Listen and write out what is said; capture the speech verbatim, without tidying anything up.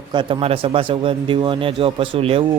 તમારા સભા સંબંધીઓને જો પશુ લેવું.